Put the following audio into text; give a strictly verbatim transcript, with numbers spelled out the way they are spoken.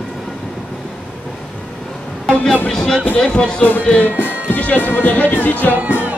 We appreciate the efforts of the initiative of the head teacher.